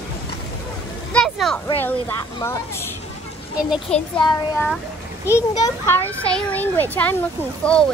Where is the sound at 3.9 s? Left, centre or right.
Centre.